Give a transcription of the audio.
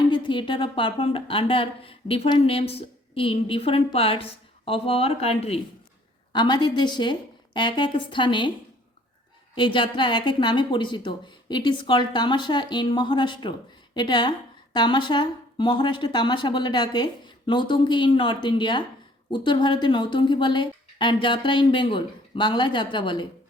Theatre of performed under different names in different parts of our country. আমাদের দেশে এক এক স্থানে এই যাত্রা এক এক নামে পরিচিত। It is called Tamasha in Maharashtra. এটা তামাশা, মহারাষ্ট্রে তামাশা বলে ডাকে। Nautanki in North India, উত্তর ভারতে নৌটঙ্কি বলে। And Jatra in Bengal, বাংলায় যাত্রা বলে।